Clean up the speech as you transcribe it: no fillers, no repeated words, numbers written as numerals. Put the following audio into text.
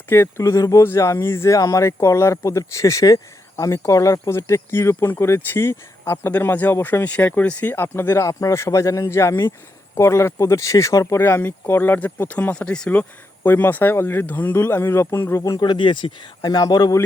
আজকে তুলে ধরবো যে আমি যে আমার এই করলার প্রজেক্ট শেষে আমি করলার প্রজেক্টে কী রোপণ করেছি আপনাদের মাঝে অবশ্যই আমি শেয়ার করেছি। আপনারা সবাই জানেন যে আমি করলার প্রজেক্ট শেষ হওয়ার পরে আমি করলার যে প্রথম মাচাটি ছিল ওই মাচায় অলরেডি ধুন্দুল আমি রোপণ করে দিয়েছি। আমি আবারও বলি।